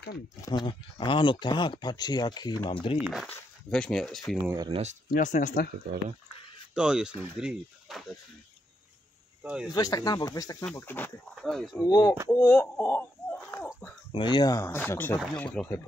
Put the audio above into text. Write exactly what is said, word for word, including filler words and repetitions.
Aha. A no tak, patrzcie, jaki mam drip. Weź mnie sfilmuj, Ernest. Jasne, jasne. Tylko, że to jest mój drip obecny. To jest mój drip. Weź tak na bok, weź tak na bok te buty. To jest mój drip. O, o, o. No jasne, trzeba się trochę.